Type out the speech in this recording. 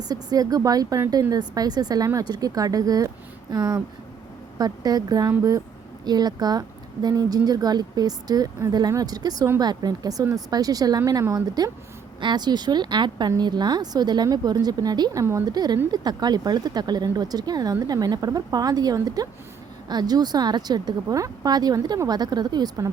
6 egg boil பண்ணிட்டு இந்த spices எல்லாமே வச்சுருக்கேன். கடுகு, பட்டை, கிராம்பு, ஏலக்காய், தென் ginger garlic paste இதெல்லாமே வச்சுருக்கேன். சோம்பு ஆட் பண்ணியிருக்கேன். ஸோ இந்த ஸ்பைசஸ் எல்லாமே நம்ம வந்துட்டு as usual add பண்ணிடலாம். ஸோ இதெல்லாமே பொரிஞ்ச பின்னாடி நம்ம வந்துட்டு 2 தக்காளி, பழுத்த தக்காளி 2 வச்சுருக்கேன். அதில் வந்துட்டு நம்ம என்ன பண்ண போகிறோம், பாதியை வந்துட்டு ஜூஸாக அரைச்சி எடுத்துக்க போகிறோம். பாதியை வந்துட்டு நம்ம வதக்குறதுக்கு யூஸ் பண்ண.